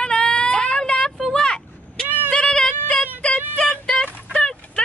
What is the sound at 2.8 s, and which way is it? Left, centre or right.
Child singing, left.